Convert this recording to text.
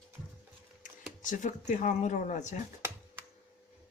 Cıvık bir hamur olacak.